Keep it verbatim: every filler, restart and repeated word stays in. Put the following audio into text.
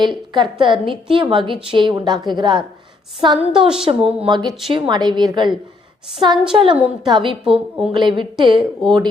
கர்த்தர் நித்திய மகிழ்ச்சியை உண்டாக்குகிறார். சந்தோஷமும் மகிழ்ச்சியும் அடைவீர்கள். சஞ்சலமும் தவிப்பும் உங்களை விட்டு ஓடி.